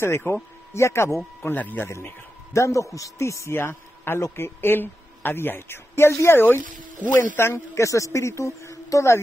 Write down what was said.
Se dejó y acabó con la vida del negro, dando justicia a lo que él había hecho. Y al día de hoy cuentan que su espíritu todavía